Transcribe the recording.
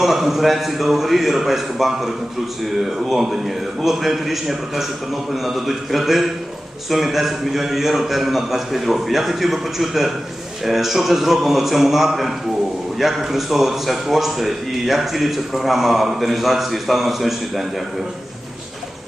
На конференції договорів Європейського банку реконструкції у Лондоні було прийнято рішення про те, що Тернополю нададуть кредит в сумі 10 мільйонів євро терміном на 25 років. Я хотів би почути, що вже зроблено в цьому напрямку, як використовуватися кошти і як втілюється програма модернізації станом на сьогоднішній день. Дякую.